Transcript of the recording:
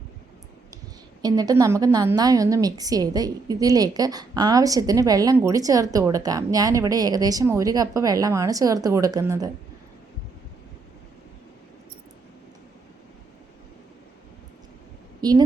എന്നിട്ട് നമുക്ക് നന്നായി ഒന്ന് മിക്സ് ചെയ്ത് ഇതിലേക്ക് ആവശ്യത്തിന് വെള്ളം കൂടി ചേർത്ത് കൊടുക്കാം. ഞാനിവിടെ ഏകദേശം 1 കപ്പ് വെള്ളമാണ് ചേർത്ത് കൊടുക്കുന്നത്. ഇനി